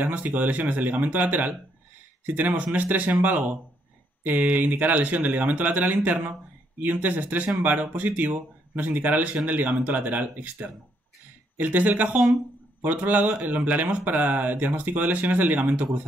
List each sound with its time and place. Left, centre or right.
0.0 s speech: right